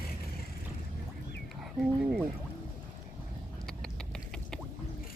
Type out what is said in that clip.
โอ้